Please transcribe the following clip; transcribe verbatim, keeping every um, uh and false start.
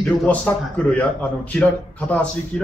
両足タックルや、あの切ら片足切ら。